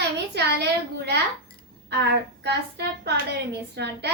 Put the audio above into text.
আমি চালের গুঁড়া আর কাস্টার্ড পাউডারের মিশ্রণটা।